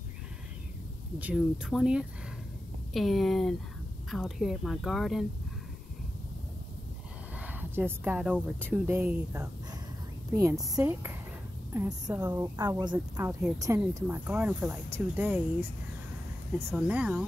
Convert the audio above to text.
June 20th, and out here at my garden, I just got over 2 days of being sick, and so I wasn't out here tending to my garden for like 2 days. And so now